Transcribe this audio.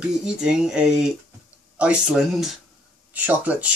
Be eating a Iceland chocolate.